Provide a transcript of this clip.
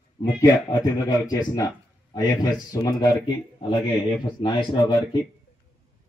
ముఖ్య అతిథిగా వచ్చేసిన ఐఎఫ్ఎస్ సుమన్ గారికి, అలాగే ఐఎఫ్ఎస్ నాగేశ్వరరావు గారికి.